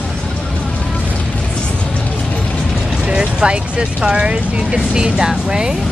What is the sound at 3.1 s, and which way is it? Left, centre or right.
Speech, right.